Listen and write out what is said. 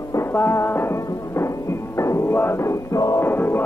Paz. Rua do Sol, Rua.